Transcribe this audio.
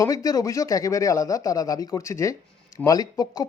শ্রমিকদের অভিযোগ একেবারে আলাদা। তারা দাবি করছে যে মালিকপক্ষ